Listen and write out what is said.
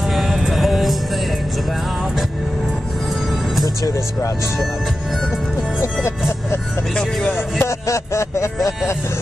The whole thing's about. Gratuitous garage shot. Help you out.